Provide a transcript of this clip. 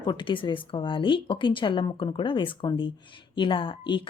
పొట్టు తీసి వేసుకోవాలి. 1 ఇంచు అల్లం ముక్కను కూడా వేసుకోండి. ఇలా ఈ